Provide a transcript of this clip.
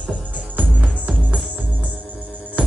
(no speech)